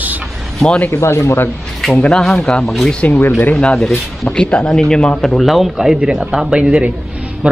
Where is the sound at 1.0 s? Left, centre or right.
Left.